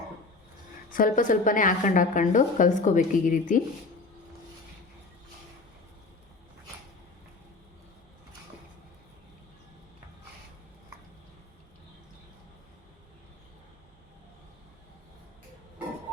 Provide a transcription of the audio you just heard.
ಸ್ವಲ್ಪ ಸ್ವಲ್ಪನೇ ಹಾಕೊಂಡು ಹಾಕ್ಕೊಂಡು ಕಲಿಸ್ಕೋಬೇಕು ಈ ರೀತಿ.